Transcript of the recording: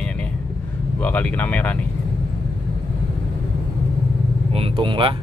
Nih, dua kali kena merah nih. Untunglah.